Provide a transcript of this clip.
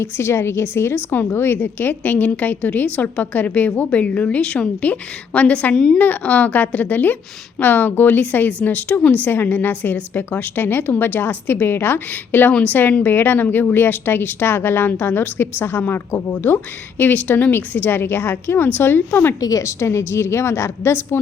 Mixie ಜಾರಿಗೆ ಸೇರಿಸ್ಕೊಂಡು ಇದಕ್ಕೆ ತೆಂಗಿನಕಾಯಿ ತುರಿ, ಸ್ವಲ್ಪ ಕರಿಬೇವು, ಬೆಳ್ಳುಳ್ಳಿ, ಶುಂಠಿ, ಒಂದು ಸಣ್ಣ ಗಾತ್ರದಲ್ಲಿ ಗೋಲಿ ಸೈಜ್ನಷ್ಟು ಹುಣಸೆ ಹಣ್ಣನ್ನು ಸೇರಿಸ್ಬೇಕು ಅಷ್ಟೇ. ತುಂಬ ಜಾಸ್ತಿ ಬೇಡ. ಇಲ್ಲ ಹುಣಸೆ ಹಣ್ಣು ಬೇಡ, ನಮಗೆ ಹುಳಿ ಅಷ್ಟಾಗಿ ಇಷ್ಟ ಆಗಲ್ಲ ಅಂತ ಅಂದವ್ರು ಸ್ಕಿಪ್ ಸಹ ಮಾಡ್ಕೋಬೋದು. ಇವಿಷ್ಟನ್ನು ಮಿಕ್ಸಿ ಜಾರಿಗೆ ಹಾಕಿ ಒಂದು ಸ್ವಲ್ಪ ಮಟ್ಟಿಗೆ ಅಷ್ಟೇ ಜೀರಿಗೆ, ಒಂದು ಅರ್ಧ ಸ್ಪೂನ್.